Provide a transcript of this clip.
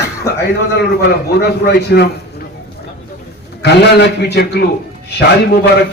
500 రూపాయల బోనస్ కూడా ఇచ్చినాం. కళ్యాణ లక్ష్మి చెక్లు, షాదీ ముబారక్.